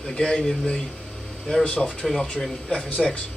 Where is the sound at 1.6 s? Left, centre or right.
Left.